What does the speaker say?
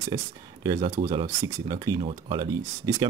6S. There's a total of 6. You're going to clean out all of these. This can